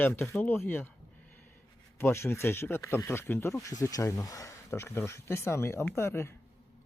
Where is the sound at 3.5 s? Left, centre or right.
Left.